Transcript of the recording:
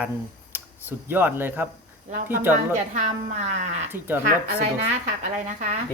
สุดยอดเลยครับ เรา ที่จอดรถ กำลังจะทำ ที่จอดรถ ถักอะไรนะถักอะไรนะคะ